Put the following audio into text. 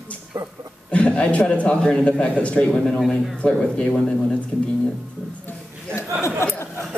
I try to talk her into the fact that straight women only flirt with gay women when it's convenient. Yeah.